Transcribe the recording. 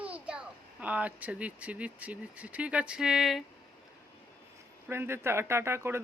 আচ্ছা, দিচ্ছি দিচ্ছি দিচ্ছি, ঠিক আছে। ফ্রেন্ডদের টাটা করে।